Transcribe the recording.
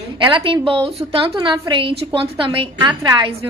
Ela tem bolso tanto na frente quanto também atrás, viu?